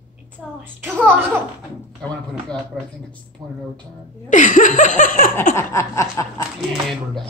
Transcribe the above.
It's all strong. I want to put it back, but I think it's the point of no return. And we're back.